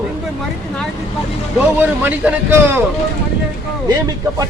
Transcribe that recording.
ஒவ்வொரு மனிதனுக்கும் நியமிக்கப்பட்ட.